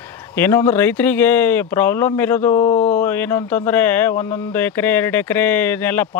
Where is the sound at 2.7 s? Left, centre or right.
Left.